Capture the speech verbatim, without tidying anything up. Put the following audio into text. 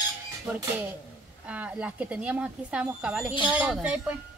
Porque ah, las que teníamos aquí estábamos cabales con Y no eran todas. seis, pues.